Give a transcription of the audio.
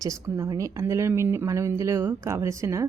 చేసుకుందామని. అందులో మనం ఇందులో కావలసిన